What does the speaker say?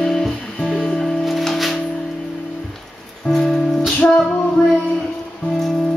Trouble with.